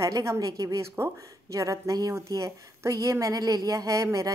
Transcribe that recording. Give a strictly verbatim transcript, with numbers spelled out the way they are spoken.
फैले गमले की भी इसको ज़रूरत नहीं होती है। तो ये मैंने ले लिया है मेरा।